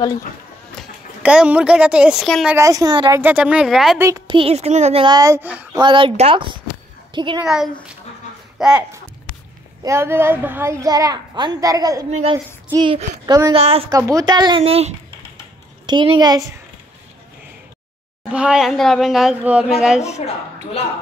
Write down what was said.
वाली कल मुर्गा जाते हैं इसके अंदर गाइस, इसके अंदर रह जाते हैं अपने रैबिट भी इसके अंदर जाते हैं गाइस, हमारा डक्स, ठीक है ना गाइस। यहाँ पे गाइस भाई जा रहा है अंदर में गाइस की कमे गाइस कबूतर लेने, ठीक है गाइस। भाई अंदर अपने गाइस वो अपने गाइस।